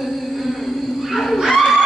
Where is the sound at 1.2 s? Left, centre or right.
Centre.